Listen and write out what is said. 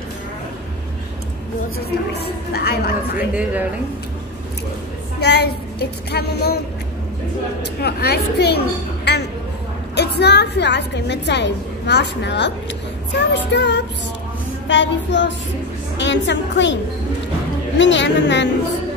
Yours is nice, but I like mine. What's in there, darling? Guys, it's caramel ice cream. It's not actually ice cream, it's a marshmallow. Sour straps, baby floss, and some cream. Mini M&M's.